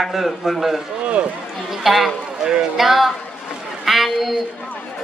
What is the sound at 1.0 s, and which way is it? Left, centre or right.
Speech, right.